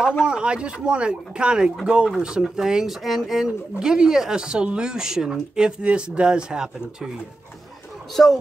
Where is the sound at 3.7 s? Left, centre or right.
Centre.